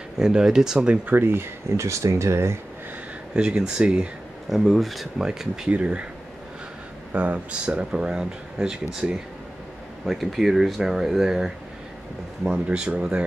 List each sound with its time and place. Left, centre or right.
0.2 s speech: centre
1.0 s speech: right
1.9 s speech: right
3.3 s speech: centre
4.5 s speech: centre
5.7 s speech: right
7.1 s speech: right
10.0 s speech: centre